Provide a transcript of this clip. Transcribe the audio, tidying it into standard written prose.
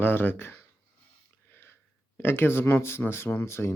Solarek. Jak jest mocne słońce i